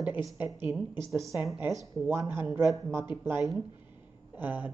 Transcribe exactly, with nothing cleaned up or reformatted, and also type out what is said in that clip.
That is add in is the same as one hundred multiplying uh,